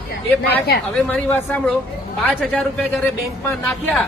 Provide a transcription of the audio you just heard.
એ પાંચ, હવે મારી વાત સાંભળો, 5,000 રૂપિયા જયારે બેંકમાં નાખ્યા.